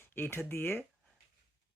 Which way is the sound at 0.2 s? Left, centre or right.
Left.